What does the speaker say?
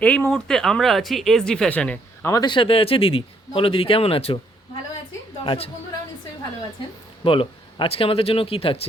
এই মুহূর্তে আমরা আছি এসডি ফ্যাশনে। আমাদের সাথে আছে দিদি। বলো দিদি, কেমন আছো? ভালো আছি, দর্শক বন্ধুরাও নিশ্চয়ই ভালো আছেন। বলো, আজকে আমাদের জন্য কি থাকছে?